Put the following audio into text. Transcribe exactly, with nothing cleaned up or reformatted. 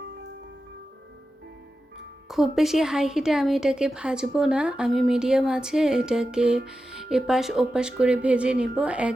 খুব বেশি হাই হিটে আমি এটাকে ভাজবো না, আমি মিডিয়াম আছে এটাকে এপাশ ওপাশ করে ভেজে নেব। এক।